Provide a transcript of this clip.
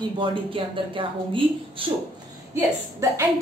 Body के अंदर क्या होंगी, show. Yes, the.